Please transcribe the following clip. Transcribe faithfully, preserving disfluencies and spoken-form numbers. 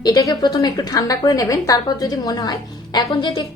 এটাকে প্রথমে একটু ঠান্ডা করে নেবেন, তারপর যদি মনে হয় এখন যেহেতু।